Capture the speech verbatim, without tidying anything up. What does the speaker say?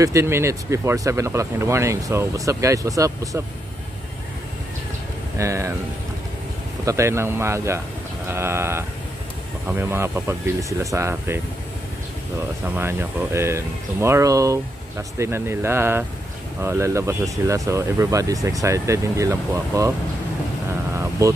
fifteen minutes before seven o'clock in the morning. So, what's up guys? What's up? What's up? And punta tayo ng umaga. Uh, baka may mga papabili sila sa akin. So, samahan nyo ko. And tomorrow, last day na nila. Uh, lalabas na sila. So, everybody's excited. Hindi lang po ako. Uh, both.